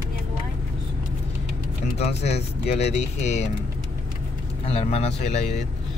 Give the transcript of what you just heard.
Entonces yo le dije a la hermana Zoila Judith,